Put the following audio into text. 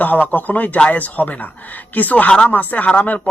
হওয়া কখনোই জায়েজ হবে না। কিছু হারাম আছে, হারামের।